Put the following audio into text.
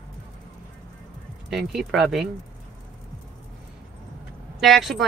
And keep rubbing. I actually